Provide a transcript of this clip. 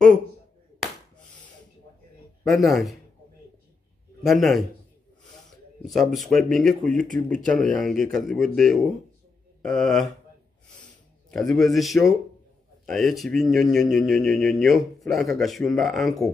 Oh, bannange, bannange, musubscribinge ku YouTube channel yange Kazibwe Deo, Kazibwe Show. Naye kibi nnyo nnyo nnyo nnyo nnyo nnyo. Frank Gashumba, uncle.